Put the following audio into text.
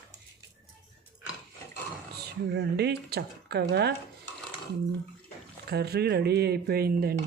చూడండి, చక్కగా curry ready అయిపోయిందండి.